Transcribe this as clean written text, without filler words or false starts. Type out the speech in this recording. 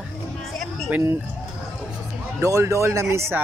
When dool-dool na mi sa